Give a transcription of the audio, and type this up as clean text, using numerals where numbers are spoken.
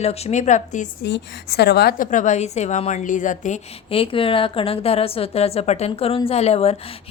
लक्ष्मी प्राप्तीची सर्वात प्रभावी सेवा मानली जाते. एक वेळा कनकधारा स्तोत्राचं पठण करून झाल्यावर.